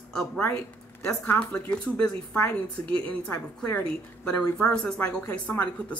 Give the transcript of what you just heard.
Upright, that's conflict. You're too busy fighting to get any type of clarity. But in reverse, it's like, okay, somebody put the